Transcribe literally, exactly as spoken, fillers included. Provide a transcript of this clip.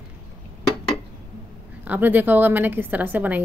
आपने देखा होगा मैंने किस तरह से बनाई।